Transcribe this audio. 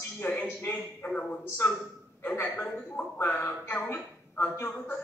Senior engineer, em là một kỹ sư, em đạt lên cái mức mà cao nhất, chưa có tới.